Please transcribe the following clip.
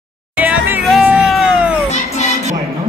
¡Amigo!